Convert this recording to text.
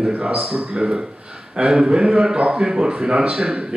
The grassroots level. And when we are talking about financial